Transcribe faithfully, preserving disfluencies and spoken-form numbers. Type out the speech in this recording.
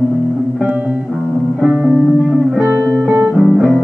(no speech)